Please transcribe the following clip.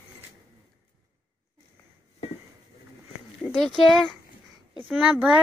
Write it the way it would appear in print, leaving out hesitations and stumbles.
देखिए इसमें भर।